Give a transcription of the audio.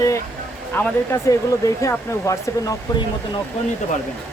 আমাদের কাছে এগুলো দেখে আপনি হোয়াটসঅ্যাপে নক করে এই মধ্যে নক করে নিতে পারবেন।